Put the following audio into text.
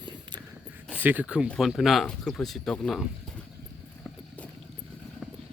สีคือครึ้มฝนพี่น้อง คือฝนสิตกเนาะ